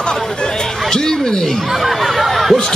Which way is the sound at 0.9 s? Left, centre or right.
Left.